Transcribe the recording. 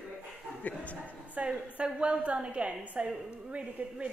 So well done again. So really good, really.